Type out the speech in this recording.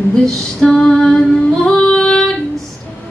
Wished on the morning star.